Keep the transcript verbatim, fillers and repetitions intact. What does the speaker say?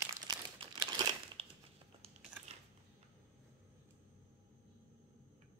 (no speech)